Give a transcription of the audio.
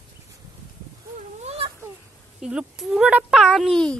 এগুলো পুরোটা পানি।